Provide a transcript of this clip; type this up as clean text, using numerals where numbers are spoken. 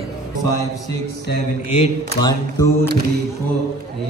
5 6 7 8 1 2 3 4.